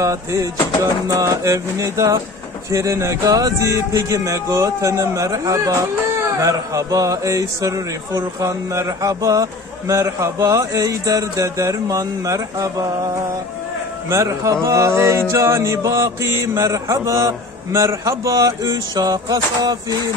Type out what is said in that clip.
Teciganna evnida kirine gazi pegime goten merhaba. Merhaba ey sırrı Furkan merhaba. Merhaba ey derde derman merhaba. Merhaba ey cani baki merhaba. Merhaba üşşaka safi.